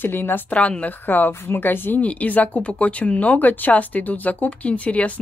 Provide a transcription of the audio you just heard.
Иностранных в магазине, и закупок очень много, часто идут закупки интересные.